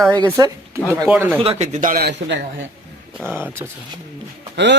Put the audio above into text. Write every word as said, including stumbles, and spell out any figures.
হয়ে গেছে কিন্তু পড়ে না। সোজা কেটে দাঁড়ায় আছে দেখা ভাই। আচ্ছা আচ্ছা।